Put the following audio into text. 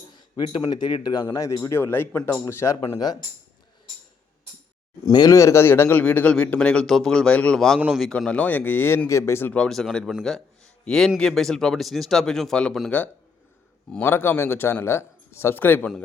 வீட்டு மனை தேடிட்டு இருக்காங்கன்னா இந்த வீடியோவை லைக் பண்ணிட்டு அவங்களுக்கு ஷேர் பண்ணுங்கள். மேலும் யாருக்காவது இடங்கள், வீடுகள், வீட்டு மனைகள், தோப்புகள், வயல்கள் வாங்கணும், விற்கணும்னாலும் எங்கள் ஏஎன்கே பைசல் ப்ராப்பர்ட்டிஸை கான்டாக்ட் பண்ணுங்கள். ஏஎன்கே பைசல் ப்ராப்பர்ட்டிஸ் இன்ஸ்டா பேஜும் ஃபாலோ பண்ணுங்கள். மறக்காமல் எங்கள் சேனலை சப்ஸ்கிரைப் பண்ணுங்கள்.